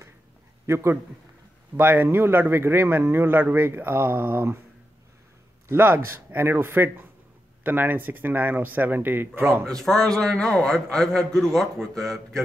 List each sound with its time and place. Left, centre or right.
0.7 s a man's voice: right
5.7 s a man's voice: right
9.7 s a man's voice: centre